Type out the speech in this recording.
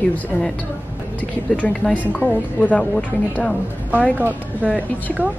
Cubes in it to keep the drink nice and cold without watering it down. I got the Ichigo.